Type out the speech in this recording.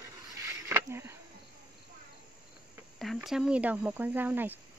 800.000 đồng một con dao này.